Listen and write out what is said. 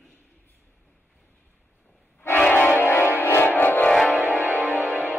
(no speech)